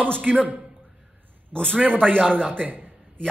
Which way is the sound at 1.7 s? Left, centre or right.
Right.